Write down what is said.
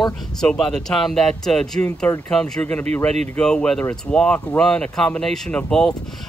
So by the time that June 3rd comes, you're going to be ready to go, whether it's walk, run, a combination of both.